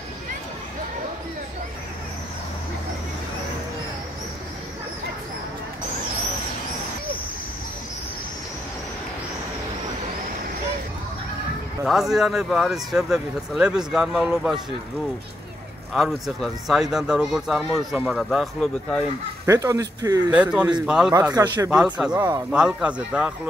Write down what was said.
დაზიანება არის შემდეგი წლების განმავლობაში, ნუ არ ვიცი ახლა საიდან და როგორ წარმოიშვა, მაგრამ დაახლოებით აი ბეტონის ბალკაზე დაახლოებით.